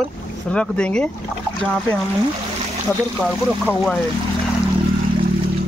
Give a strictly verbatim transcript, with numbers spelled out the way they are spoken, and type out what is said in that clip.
रख देंगे जहाँ पे हमने अदर कार को रखा हुआ है।